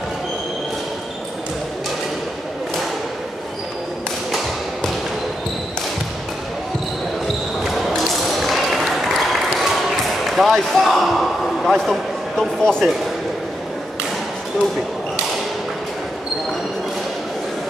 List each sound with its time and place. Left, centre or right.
7.6 s music: centre
10.2 s slam: centre